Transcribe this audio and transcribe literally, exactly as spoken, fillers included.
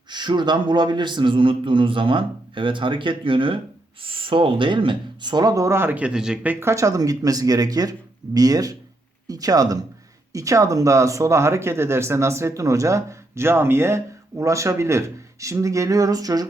Şuradan bulabilirsiniz unuttuğunuz zaman. Evet, hareket yönü sol değil mi? Sola doğru hareket edecek. Peki kaç adım gitmesi gerekir? bir, iki adım. iki adım daha sola hareket ederse Nasrettin Hoca camiye ulaşabilir. Şimdi geliyoruz çocuk.